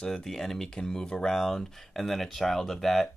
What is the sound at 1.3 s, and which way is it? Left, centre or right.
Speech, centre.